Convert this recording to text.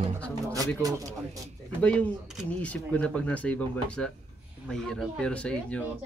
So sabi ko, iba yung iniisip ko na pag nasa ibang bansa, mahirap. Pero sa inyo,